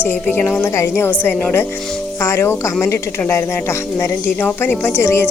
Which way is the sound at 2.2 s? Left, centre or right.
Left.